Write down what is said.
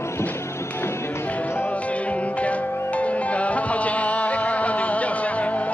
较头前，头前。